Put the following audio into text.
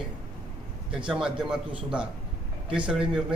त्याच्या माध्यमातून सुद्धा ते सगळे निर्णय.